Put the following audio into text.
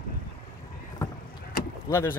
Leather's